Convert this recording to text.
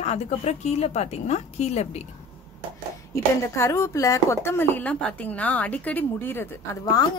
அதுக்கப்புறம் கீழே பார்த்தீங்கன்னா கீழே இப்படி. இப்போ இந்த கருவேப்பிலை கொத்தமல்லி எல்லாம் பார்த்தீங்கன்னா அடிக்கடி முடிகிறது. அது வாங்க.